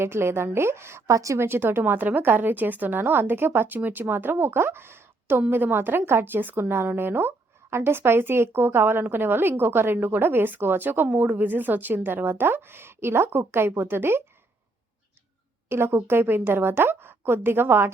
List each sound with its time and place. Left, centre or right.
0.0 s a woman's voice: right
1.5 s a woman's voice: right
15.7 s a woman's voice: right